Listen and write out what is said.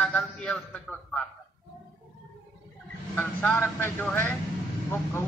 गंदगी है उसमें चोंच मारता है। संसार में जो है वो।